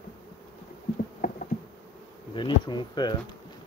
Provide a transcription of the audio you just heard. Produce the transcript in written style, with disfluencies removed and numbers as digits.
Deni chun fe.